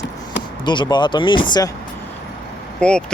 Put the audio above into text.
Дуже багато місця. По